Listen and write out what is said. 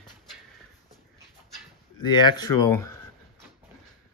The actual